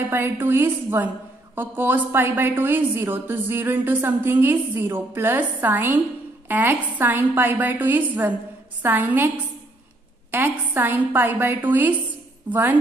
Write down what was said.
By 2 is 1 और cos pi by 2 is 0, तो 0 into something is 0 plus sine x sine pi by 2 is 1, sine x x sine pi by 2 is 1।